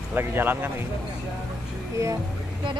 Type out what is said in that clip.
Lagi jalan kan ini? Iya. Itu ada.